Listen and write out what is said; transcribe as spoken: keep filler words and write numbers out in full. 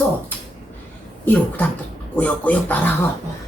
이러고 그다음 또 꾸역꾸역 따라가.